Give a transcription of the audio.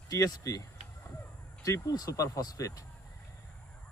TSP, triple super phosphate.